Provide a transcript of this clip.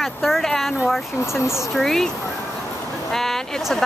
At 3rd and Washington Street, and it's about